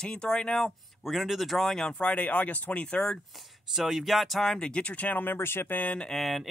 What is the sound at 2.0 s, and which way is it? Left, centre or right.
Speech, left.